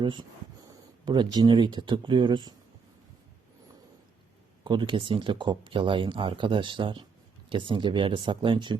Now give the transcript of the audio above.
Burada Generate'e tıklıyoruz. Kodu kesinlikle kopyalayın arkadaşlar. Kesinlikle bir yerde saklayın çünkü.